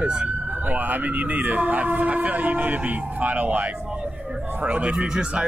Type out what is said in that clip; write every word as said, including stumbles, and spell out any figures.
Well, I mean, you need to. I, I feel like you need to be kind of like prolific. Or did you just